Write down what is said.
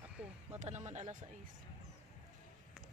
Ako, mata naman alas 6.